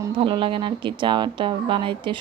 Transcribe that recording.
ভালো লাগে না আর কি চাটা বানাইতে।